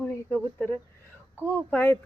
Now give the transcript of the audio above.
कबूतर खूप आहेत.